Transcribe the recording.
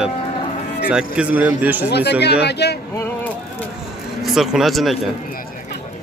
8 million 500 ming so'mga qisir xunajin ekan.